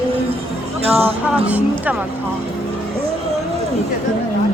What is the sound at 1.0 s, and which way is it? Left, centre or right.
Speech, centre.